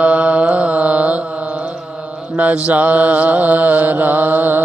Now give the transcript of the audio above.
नज़ारा।